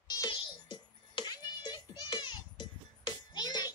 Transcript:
My name is Sid. We like.